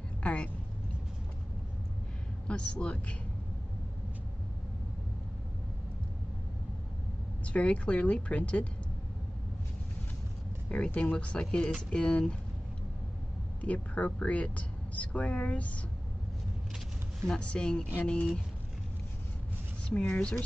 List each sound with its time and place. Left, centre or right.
0.2 s a sound: centre
2.4 s speech: centre
7.4 s speech: centre
10.7 s speech: centre
13.6 s speech: centre
17.3 s speech: centre
19.9 s speech: centre